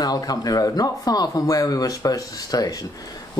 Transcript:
Company Road, not far from where we were supposed to station.